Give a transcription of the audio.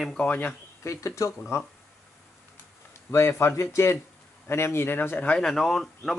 Em coi nha, cái kích thước của nó. Về phần phía trên anh em nhìn đây nó sẽ thấy là nó.